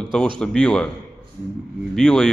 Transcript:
Того, что била. Била.